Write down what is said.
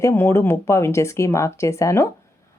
3.75 ఇంచెస్కి మార్క్ చేశాను.